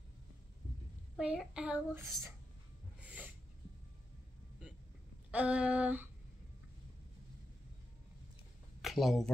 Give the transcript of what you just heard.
Where else? Clover.